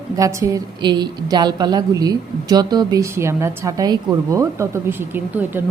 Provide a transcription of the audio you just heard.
গাছের এই ডালপালাগুলি যত বেশি আমরা ছাঁটাই করব তত বেশি কিন্তু এটা।